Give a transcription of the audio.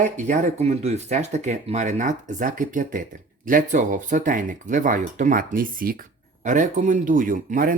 Я рекомендую все ж таки маринад закип'ятити. Для цього в сотейник вливаю томатний сік. Рекомендую маринад.